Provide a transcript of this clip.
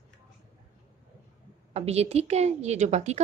अब ये थिक है, ये जो बाकी का।